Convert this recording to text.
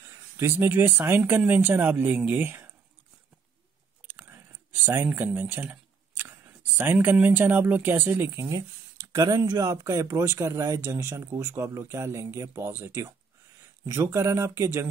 तो इसमें जो है साइन कन्वेंशन आप लेंगे, साइन कन्वेंशन आप लोग कैसे लिखेंगे, करंट जो आपका अप्रोच कर रहा है जंक्शन को उसको आप लोग क्या लेंगे, पॉजिटिव। जो करंट आपके जंक्शन